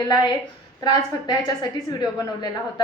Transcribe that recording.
आहे. तर आज फक्त ह्याच्यासाठीच व्हिडिओ बनवलेला होता.